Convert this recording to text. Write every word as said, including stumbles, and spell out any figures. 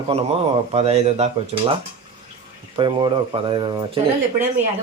అనుకున్నాము, పదహైదు దాకా వచ్చిందా? ముప్పై మూడు, ఒక పదహైదు వచ్చింది. ఇప్పుడేమి.